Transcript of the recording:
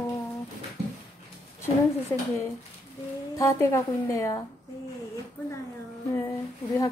진원 선생님 네. 다 돼가고 있네요. 네, 예쁘나요? 네, 우리.